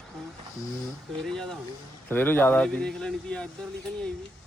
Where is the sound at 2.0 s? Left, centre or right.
Centre.